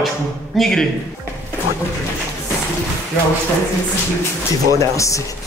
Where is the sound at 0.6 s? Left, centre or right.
Centre.